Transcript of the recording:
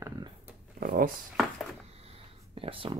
And what else? We have some